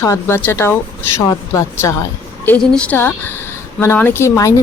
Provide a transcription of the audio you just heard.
সৎ বাচ্চাটাও সৎ বাচ্চা হয়। এই জিনিসটা মানে অনেকেই মাইনে।